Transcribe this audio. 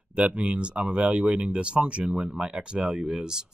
That means I'm evaluating this function when my x value is